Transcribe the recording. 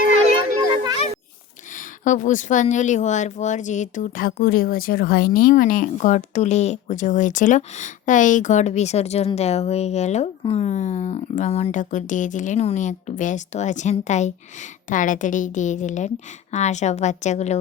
ও পুষ্পাঞ্জলি হওয়ার পর যেহেতু ঠাকুর এবছর হয়নি, মানে ঘট তুলে পুজো হয়েছিল, তাই ঘট বিসর্জন দেওয়া হয়ে গেল। ব্রাহ্মণ ঠাকুর দিয়ে দিলেন, উনি একটু ব্যস্ত আছেন তাই তাড়াতাড়ি দিয়ে দিলেন। আর সব বাচ্চাগুলো।